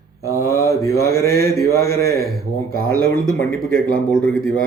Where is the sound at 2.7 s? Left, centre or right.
Left.